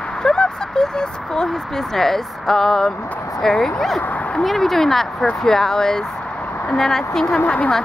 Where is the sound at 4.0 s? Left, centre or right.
Left.